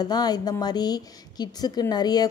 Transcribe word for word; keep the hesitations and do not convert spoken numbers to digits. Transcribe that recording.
தான் இந்த மாதிரி கிட்ஸுக்கு நிறைய.